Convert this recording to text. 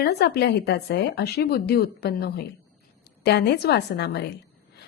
आपल्या हिताचं आहे अशी बुद्धी उत्पन्न होईल. त्यानेच वासना मरेल.